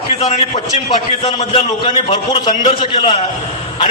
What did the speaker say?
पाकिस्तान आणि पश्चिम पाकिस्तान मधल्या लोकांनी भरपूर संघर्ष केला. आणि